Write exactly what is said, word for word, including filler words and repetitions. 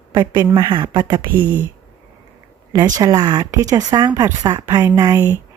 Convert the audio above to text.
ไปเป็นมหาปฐพี และฉลาดที่จะสร้างผัสสะภายใน